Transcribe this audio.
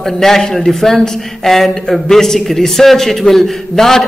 National Defense and Basic Research. It will not